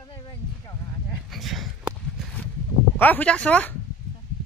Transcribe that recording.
那边你去找啥去？快回家吃饭。